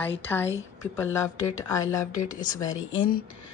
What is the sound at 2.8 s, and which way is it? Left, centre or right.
Speech, left.